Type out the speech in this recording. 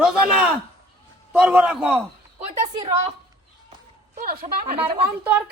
রোজানা, তোর ভরা ক। কইতাছি র। তোরা সব আমার অন্তর।